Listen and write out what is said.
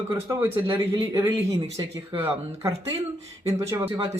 Використовується для релігійних всяких картин. Він почав співати.